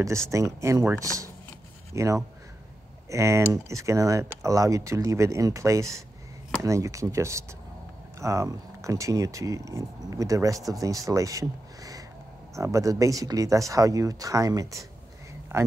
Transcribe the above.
This thing inwards, you know, and it's gonna allow you to leave it in place, and then you can just continue with the rest of the installation. But basically, that's how you time it. I